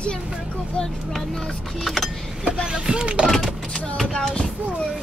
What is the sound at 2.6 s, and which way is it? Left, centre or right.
Speech, centre.